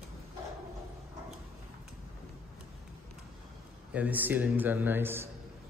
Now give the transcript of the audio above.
Yeah, these ceilings are nice.